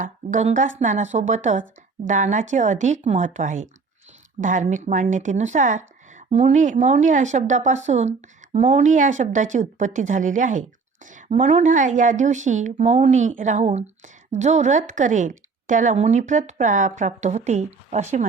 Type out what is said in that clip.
गंगा स्नानासोबतच दानाचे अधिक महत्त्व आहे. धार्मिक मान्यतेनुसार मौनी या शब्दापासून मौनी या शब्दाची उत्पत्ती झालेली आहे. म्हणून या दिवशी मौनी राहून जो व्रत करेल त्याला मुनिव्रत प्राप्त होते असे.